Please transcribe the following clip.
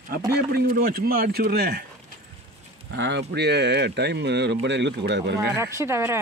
அப்படியே பிடிங்கி விடுவோம், சும்மா அடிச்சு விடுறேன். அப்படியே டைம் ரொம்ப நேரம் இழுக்கக்கூடாது பாருங்க. ரக்ஷிதா வேற.